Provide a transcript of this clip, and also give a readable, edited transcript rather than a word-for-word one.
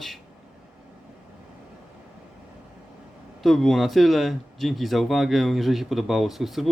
To by było na tyle. Dzięki za uwagę. Jeżeli się podobało, subskrybujcie.